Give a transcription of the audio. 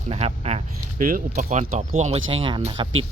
นะครับหรืออุปกรณ์ต่อพ่วงไว้ใช้งานนะครับติด